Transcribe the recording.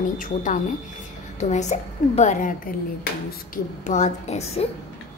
नहीं, छोटा आम है, तो मैं इसे बड़ा कर लेता हूँ। उसके बाद ऐसे।